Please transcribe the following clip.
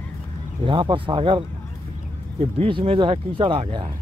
यहाँ पर सागर के बीच में जो है कीचड़ आ गया है।